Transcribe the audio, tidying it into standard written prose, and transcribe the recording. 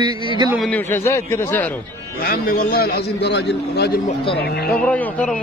يقلوا مني وش زايد كده سعره. يا عمي والله العظيم ده راجل محترم. طب راجل محترم.